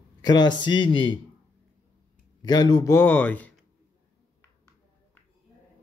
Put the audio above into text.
كراسيني، غالوبوي.